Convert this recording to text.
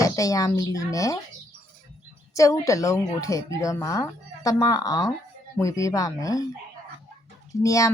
100မီလီနဲ့ကြက်ဥတစ်လုံးကိုထည့်ပြီးတော့မှသမအောင်မွှေပေးပါမယ်။ဒီနေရာ။